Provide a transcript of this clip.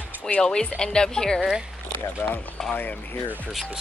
We always end up here. Yeah, but I am here for